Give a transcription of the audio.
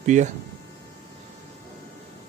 Pia.